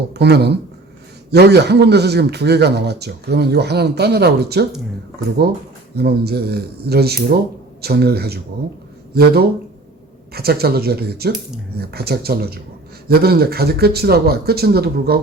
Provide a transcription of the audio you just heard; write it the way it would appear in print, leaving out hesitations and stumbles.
보면은 여기 한 군데서 지금 두 개가 나왔죠. 그러면 이거 하나는 따내라고 그랬죠? 그리고 이놈 이제 이런 식으로 정리를 해주고 얘도 바짝 잘라줘야 되겠죠? 예, 바짝 잘라주고 얘들은 이제 가지 끝이라고 끝인데도 불구하고.